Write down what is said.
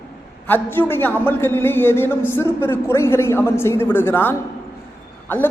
ஹஜ்ஜுடைய அமல்களிலே ஏதேனும் சிறு பெரு குறைகளை அவன் செய்து விடுகிறான். அல்லது